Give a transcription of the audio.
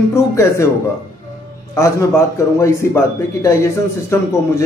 Improve कैसे होगा, आज मैं बात करूंगा इसी बात पे कि डाइजेशन सिस्टम को मुझे।